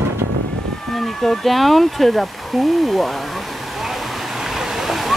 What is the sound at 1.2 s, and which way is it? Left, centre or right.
Speech, centre.